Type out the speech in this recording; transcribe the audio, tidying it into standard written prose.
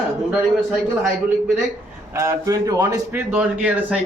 Honda রিমের cycle, hydraulic brake, 21 speed, 10 গিয়ারের cycle.